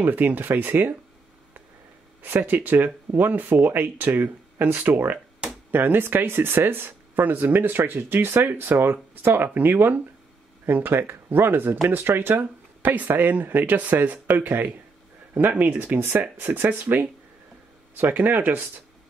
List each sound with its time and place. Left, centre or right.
0.0 s speech: right
2.2 s speech: right
12.9 s speech: right
18.1 s speech: right